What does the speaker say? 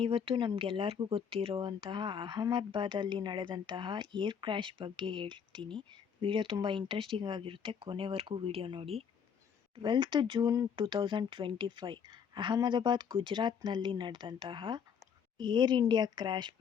ಇವತ್ತು ನಮಗೆಲ್ಲರಿಗೂ ಗೊತ್ತಿರುವಂತಹ ಅಹಮದಾಬಾದಲ್ಲಿ ನಡೆದಂತಹ ಏರ್ ಕ್ರ್ಯಾಶ್ ಬಗ್ಗೆ ಹೇಳ್ತೀನಿ. ವಿಡಿಯೋ ತುಂಬ ಇಂಟ್ರೆಸ್ಟಿಂಗ್ ಆಗಿರುತ್ತೆ, ಕೊನೆವರೆಗೂ ವಿಡಿಯೋ ನೋಡಿ. 12th June 2025 Ahmedabad, ಗುಜರಾತ್ನಲ್ಲಿ ನಡೆದಂತಹ air India crash.